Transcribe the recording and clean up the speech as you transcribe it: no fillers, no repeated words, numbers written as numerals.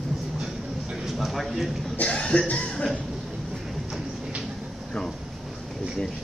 Κύριε Σταθάκη.